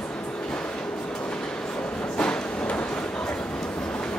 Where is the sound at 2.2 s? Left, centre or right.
Left.